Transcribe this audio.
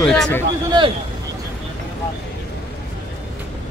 রয়েছে।